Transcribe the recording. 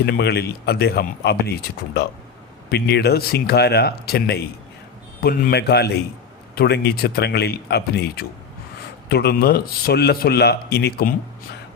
സിനിമകളിൽ അദ്ദേഹം അഭിനയിച്ചിട്ടുണ്ട്. പിന്നീട് സിംഗാര ചെന്നൈ, പുൻമെഗാലൈ തുടങ്ങിയ ചിത്രങ്ങളിൽ അഭിനയിച്ചു. തുടർന്ന് സൊല്ല സൊല്ല ഇനിക്കും.